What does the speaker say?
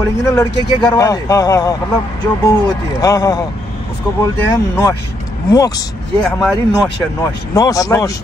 बोलेंगे ना लड़के के घर वाले, मतलब जो बहू होती है, उसको बोलते हैं नोश। मोक्ष। ये हमारी नोश है, नोश। नोश, मतलब नोश।